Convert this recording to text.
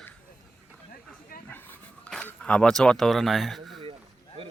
आबाचं वातावरण आहे.